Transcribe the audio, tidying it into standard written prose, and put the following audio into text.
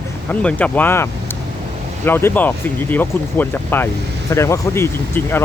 มันเหมือนกับว่า เราได้บอกสิ่งดีๆว่าคุณควรจะไป แสดงว่าเขาดีจริงๆอร่อย